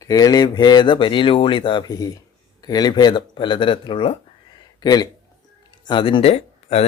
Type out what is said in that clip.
കേളിഭേദ പരിലോളിതാഭി, കേളിഭേദം പലതരത്തിലുള്ള കേളി, അതിനെ.